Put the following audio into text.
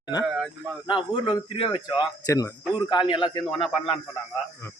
நான் ஊர்ல வந்து திருவிழா வச்சோம். சரிண்ணா. ஊர் காலனி எல்லாம் சேர்ந்து ஒன்றா பண்ணலாம்னு சொன்னாங்க.